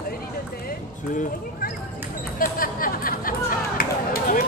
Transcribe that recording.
그렇지.